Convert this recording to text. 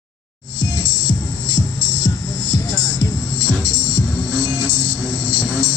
(no speech)